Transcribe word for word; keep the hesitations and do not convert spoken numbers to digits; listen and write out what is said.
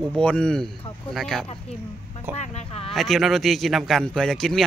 อุบล ขอบคุณ นะครับ แม่ทับทิมมากๆนะคะ ให้ทีมนักดนตรีกินนำกันเผื่ออยากกินเมี่ยง